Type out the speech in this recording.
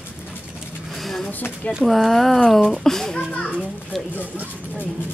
Wow.